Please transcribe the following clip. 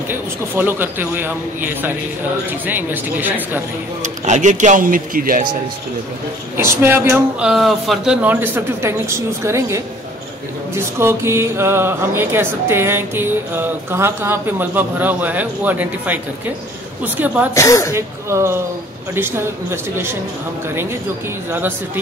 उसको फॉलो करते हुए हम ये सारी चीज़ें इन्वेस्टिगेशंस कर रहे हैं। आगे क्या उम्मीद की जाए सर इसको लेकर? इसमें अभी हम further non destructive techniques use करेंगे, जिसको कि हम ये कह सकते हैं कि कहाँ कहाँ पे मलबा भरा हुआ है वो आइडेंटिफाई करके उसके बाद फिर एक एडिशनल इन्वेस्टिगेशन हम करेंगे जो कि ज़्यादा।